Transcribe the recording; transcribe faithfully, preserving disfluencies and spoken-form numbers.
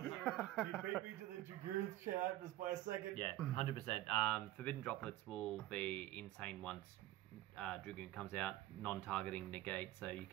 You beat me to the Dragoon chat just by a second. Yeah, hundred percent. Um, Forbidden Droplets will be insane once uh, Dragoon comes out, non-targeting negate, so you